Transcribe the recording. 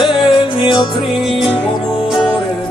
Del mio primo amore.